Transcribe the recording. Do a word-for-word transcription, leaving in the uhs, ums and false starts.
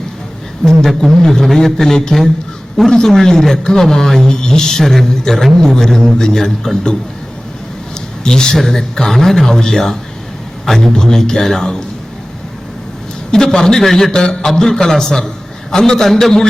നിന്റെ കുഞ്ഞു ഹൃദയത്തിലേക്ക് ഒരു തുള്ളി രക്തമായി ഈശ്വരൻ ഇറങ്ങി വരുന്നത് ഞാൻ കണ്ടു. ഈശ്വരനെ കാണാനാവില്ല, അനുഭവിക്കാനാകും. ഇത് പറഞ്ഞു കഴിഞ്ഞിട്ട് അബ്ദുൽ കലാം സാർ അന്ന് തന്റെ മുള്ളി.